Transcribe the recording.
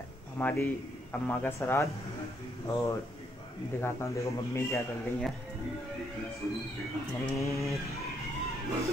हमारी अम्मा का श्राद्ध। और दिखाता हूँ, देखो मम्मी क्या कर रही हैं। मम्मी।